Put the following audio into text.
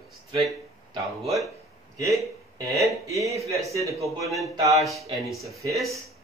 Straight downward. Okay, and if let's say the component touch any surface,